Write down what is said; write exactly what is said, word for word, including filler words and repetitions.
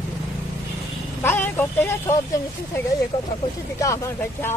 বাইরের ঘর থেকে সব জিনিস থেকে এই কথা কইছে দিকে আমার ভাইকে।